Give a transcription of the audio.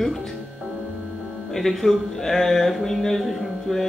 Gesucht. Ich habe gesucht, Freunde, seizoen 2.